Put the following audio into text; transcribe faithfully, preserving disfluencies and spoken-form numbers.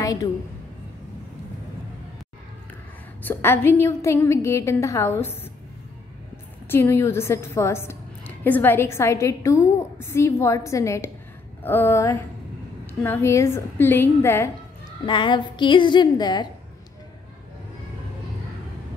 I do. So every new thing we get in the house, Chinu uses it first. He's very excited to see what's in it. Uh, now he is playing there and I have caged him there.